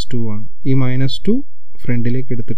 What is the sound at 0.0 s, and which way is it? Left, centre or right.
Speech, left.